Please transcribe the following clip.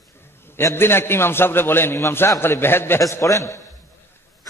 একদিন এক ইমাম সাহেবরে বলেন, ইমাম সাহেব খালি বেহেস বেহেস করেন।